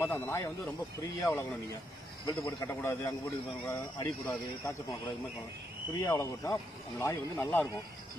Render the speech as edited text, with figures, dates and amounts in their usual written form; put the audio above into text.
அந்த நாயை வந்து ரொம்ப ஃப்ரீயாக வளர்க்கணும். நீங்கள் பெல்ட் போட்டு கட்டக்கூடாது, அங்கே போட்டு இது பண்ணக்கூடாது, அடிக்கக்கூடாது, டார்ச்சர் பண்ணக்கூடாது, இது மாதிரி பண்ணக்கூடாது. ஃப்ரீயாக வளர்க்கட்டா அந்த நாய் வந்து நல்லா இருக்கும்.